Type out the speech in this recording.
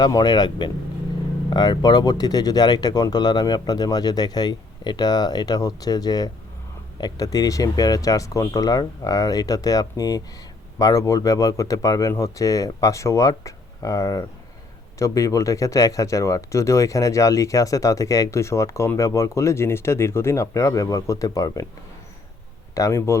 মনে রাখবেন। আর পরবর্তীতে যদি আরেকটা কন্ট্রোলার আমি আপনাদের মাঝে দেখাই, এটা হচ্ছে যে একটা 30 এম্পিয়ারের চার্জ কন্ট্রোলার। আর এটাতে আপনি 12 ভোল্ট ব্যবহার করতে পারবেন হচ্ছে 500 ওয়াট, আর 24 ভোল্টের ক্ষেত্রে 1000 ওয়াট। যদিও এখানে যা লিখে আছে তা থেকে 100-200 ওয়াট কম ব্যবহার করলে জিনিসটা দীর্ঘদিন আপনারা ব্যবহার করতে পারবেন, এটা আমি বলব।